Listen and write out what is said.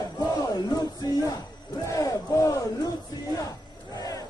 Революція! Революція!